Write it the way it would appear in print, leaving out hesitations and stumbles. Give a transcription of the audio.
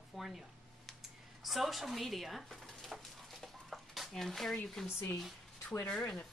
California. Social media, and here you can see Twitter, and if